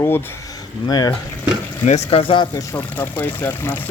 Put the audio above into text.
Не сказати, щоб капець як.